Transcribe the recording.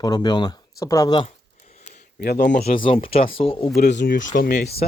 Porobione. Co prawda wiadomo, że ząb czasu ugryzł już to miejsce,